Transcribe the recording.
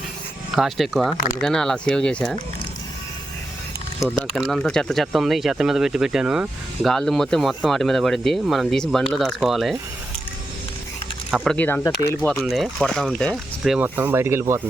Cost ఎక్కువ, అందుకని అలా సేవ్ చేశా. చూద్దాం, కిందంతా చెత్త చెత్త ఉంది. ఈ చెత్త మీద పెట్టి పెట్టాను. గాలి దుమ్మితే మొత్తం వాటి మీద పడిద్ది. మనం తీసి బండిలో దాచుకోవాలి. అప్పటికి ఇదంతా తేలిపోతుంది, కొడతా ఉంటే స్ప్రే మొత్తం బయటికి వెళ్ళిపోతుంది.